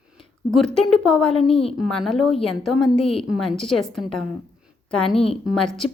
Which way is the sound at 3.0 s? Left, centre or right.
Left.